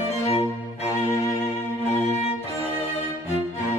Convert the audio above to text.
(no speech)